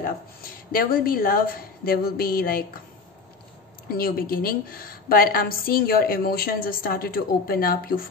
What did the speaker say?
Love. There will be love, there will be like new beginning, but I'm seeing your emotions have started to open up. You